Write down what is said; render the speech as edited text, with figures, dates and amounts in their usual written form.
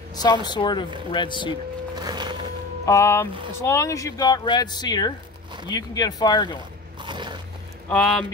Some sort of red cedar. As long as you've got red cedar, you can get a fire going.